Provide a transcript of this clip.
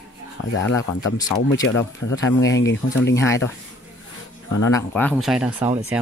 Giá là khoảng tầm 60 triệu đồng, sản xuất 2002 thôi. Mà nó nặng quá không xoay đằng sau để xem.